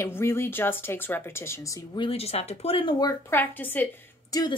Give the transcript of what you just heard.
It really just takes repetition. So you really just have to put in the work, practice it, do the